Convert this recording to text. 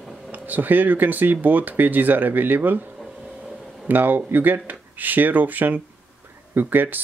So here you can see both pages are available. Now you get share option, you get